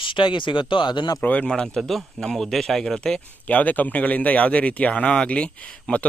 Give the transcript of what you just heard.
ಬೆಸ್ಟಾಗಿ ಸಿಗುತ್ತೋ ಅದನ್ನು ಪ್ರೊವೈಡ್ ಮಾಡೋಂಥದ್ದು ನಮ್ಮ ಉದ್ದೇಶ ಆಗಿರುತ್ತೆ. ಯಾವುದೇ ಕಂಪ್ನಿಗಳಿಂದ ಯಾವುದೇ ರೀತಿಯ ಹಣ ಆಗಲಿ ಮತ್ತು.